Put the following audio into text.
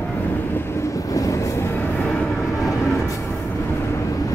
(no speech)